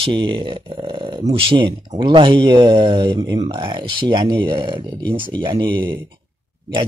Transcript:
شيء مشين والله، شيء يعني.